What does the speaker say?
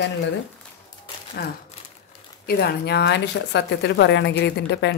ഉള്ളത് ഇതാണ്. ഞാൻ സത്യത്തിൽ പറയുകയാണെങ്കിൽ ഇതിന്റെ.